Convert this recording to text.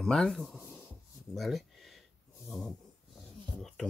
Normal, ¿vale? Los